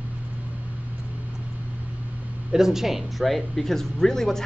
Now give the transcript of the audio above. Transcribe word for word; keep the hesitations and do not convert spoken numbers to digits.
It doesn't change, right? Because really what's